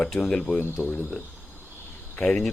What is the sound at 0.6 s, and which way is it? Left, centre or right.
Speech, left.